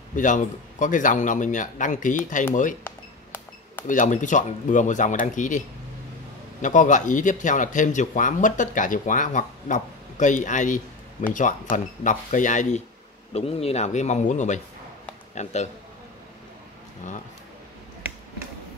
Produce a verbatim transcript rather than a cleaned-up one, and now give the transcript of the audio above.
Bây giờ có cái dòng nào mình đăng ký thay mới. Bây giờ mình cứ chọn bừa một dòng và đăng ký đi. Nó có gợi ý tiếp theo là thêm chìa khóa, mất tất cả chìa khóa hoặc đọc cây i đê. Mình chọn phần đọc cây i đê đúng như là cái mong muốn của mình. Enter. Đó.